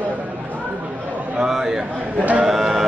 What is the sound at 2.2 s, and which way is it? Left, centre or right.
Speech, right.